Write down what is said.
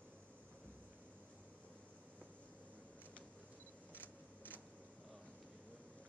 (no speech)